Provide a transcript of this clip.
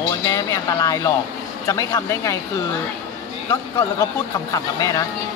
อ้ยแม่ไม่อันตรายหรอก จะไม่ทำได้ไงคือ ก็แล้วก็พูดขำๆกับแม่นะ